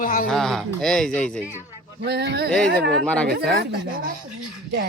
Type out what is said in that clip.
হ্যাঁ হ্যাঁ, এই যে এই যে এই যে এই যে বোন মারা গেছে, হ্যাঁ?